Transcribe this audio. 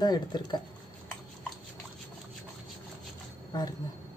தான் எடுத்திருக்கேன். பாருங்க.